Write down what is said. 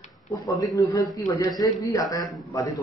उस public nuisance की वजह से भी यातायात बाधित।